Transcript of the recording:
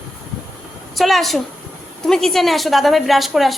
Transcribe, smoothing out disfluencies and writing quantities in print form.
চলে আসো, তুমি কিচেনে আসো, দাদাভাই ব্রাশ করে আসো।